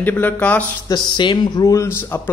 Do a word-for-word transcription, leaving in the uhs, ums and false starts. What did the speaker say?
Mandibular cast, the same rules apply.